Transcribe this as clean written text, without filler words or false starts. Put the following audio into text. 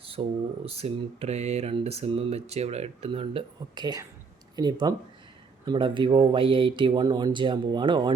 So SIM tray രണ്ട് സിമ്മും വെച്ച് ഇവിടെ ഇട്ടുന്നുണ്ട്. ഓക്കെ, ഇനിയിപ്പം നമ്മുടെ വിവോ Y81 on ചെയ്യാൻ പോവാണ്. ഓൺ.